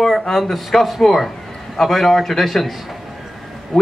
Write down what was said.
And discuss more about our traditions.